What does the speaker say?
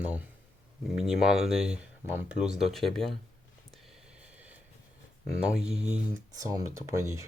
No, minimalny mam plus do ciebie. No i co by tu powiedzieć?